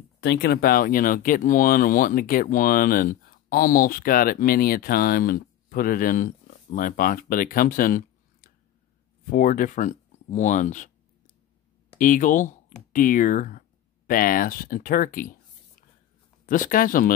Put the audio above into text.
Thinking about, you know, getting one and wanting to get one, and almost got it many a time and put it in my box. But it comes in four different ones. Eagle, deer, bass, and turkey. This guy's a